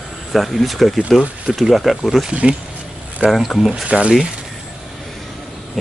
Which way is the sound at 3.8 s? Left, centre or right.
Right.